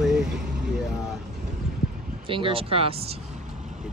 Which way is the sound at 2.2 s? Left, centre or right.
Centre.